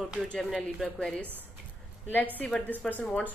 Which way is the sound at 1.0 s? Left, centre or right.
Left.